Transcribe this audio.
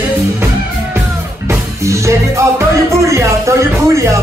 Shake it. Oh, throw your booty out. Throw your booty out.